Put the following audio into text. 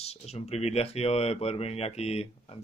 Es un privilegio poder venir aquí.